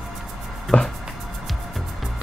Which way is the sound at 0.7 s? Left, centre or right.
Left.